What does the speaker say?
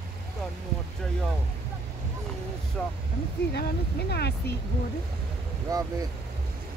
Don't know, yo. So. Let me see. Let me not see it good. Ravi.